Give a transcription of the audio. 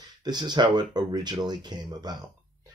This is how it originally came about.